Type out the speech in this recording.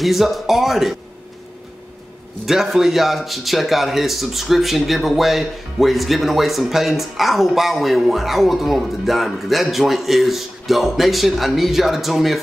He's an artist. Definitely y'all should check out his subscription giveaway where he's giving away some paintings. I hope I win one. I want the one with the diamond because that joint is dope. Nation, I need y'all to do me a